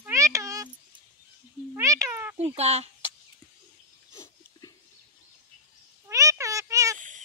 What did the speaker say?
Kungka.